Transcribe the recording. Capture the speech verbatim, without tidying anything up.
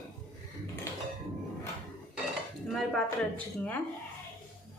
இந்த மாதிரி பாத்திரம் வச்சுக்கோங்க.